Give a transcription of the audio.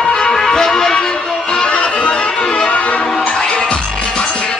Todo el mundo manos arriba.